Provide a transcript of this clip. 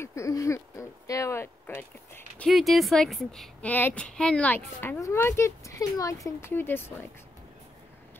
Do it quick. 2 dislikes and 10 likes. I just want to get 10 likes and 2 dislikes.